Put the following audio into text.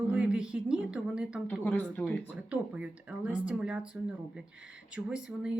Коли вихідні, то вони там То користуються. топають, але Мгм. стимуляцію не роблять. Чогось вони.